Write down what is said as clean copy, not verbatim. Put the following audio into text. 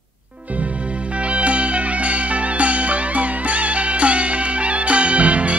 (no speech)